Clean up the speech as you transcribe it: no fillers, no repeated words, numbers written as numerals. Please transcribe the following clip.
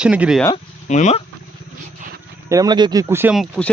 নাকি রে, হ্যাঁ মহিমা? এরম লাগে কি কুশিয়া কুশিয়া।